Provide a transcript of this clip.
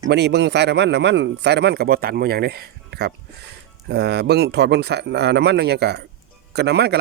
บัดนี้เบิ่งสายน้ำมัน น้ำมันสายน้ำมันก็บ่ตันบ่หยังเด้ครับ เบิ่งถอดเบิ่งสายน้ำมันหยังก็น้ำมันก็